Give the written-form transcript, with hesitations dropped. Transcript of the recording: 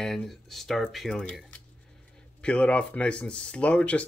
And start peeling it. Peel it off nice and slow, just